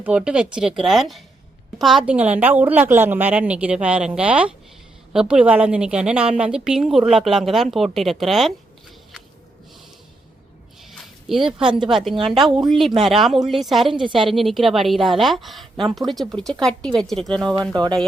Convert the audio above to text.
போட்டு வச்சிருக்கிறேன். பார்த்தீங்களா உருளைக்கிழங்கு மரம் நிற்கிது பாருங்க, எப்படி வளர்ந்து நிற்கன்னு. நான் வந்து பிங்க் உருளைக்கிழங்கு தான் போட்டிருக்கிறேன். இது வந்து பார்த்தீங்கன்னா உள்ளி மரம். உள்ளி சரிஞ்சு சரிஞ்சு நிற்கிறபடியால் நான் பிடிச்சி பிடிச்சி கட்டி வச்சிருக்கிறேன் ஒவ்வொன்றோட.